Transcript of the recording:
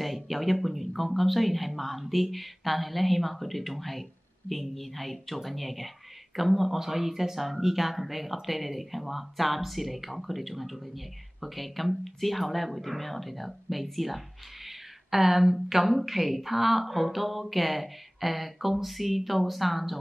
係有一半員工。咁雖然係慢啲，但係咧起碼佢哋仲係仍然係做緊嘢嘅。咁我所以即係想依家同俾個 update 你哋聽話，暫時嚟講佢哋仲係做緊嘢嘅。OK，咁之後咧會點樣，我哋就未知啦。咁其他好多嘅公司都閂咗。